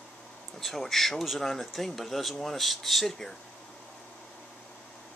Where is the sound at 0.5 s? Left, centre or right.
Centre.